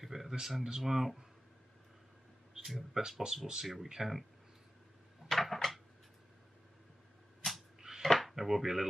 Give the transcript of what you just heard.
A bit of this end as well, just to get the best possible seal we can. There will be a little